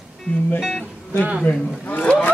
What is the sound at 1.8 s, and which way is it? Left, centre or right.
Speech, left.